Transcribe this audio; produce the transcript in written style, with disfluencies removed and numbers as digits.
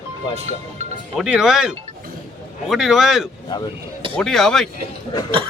1.25, 1.25, 1.50.